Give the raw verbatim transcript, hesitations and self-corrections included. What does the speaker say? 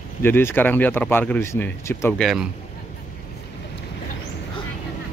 Jadi sekarang dia terparkir di sini, Cipto G M.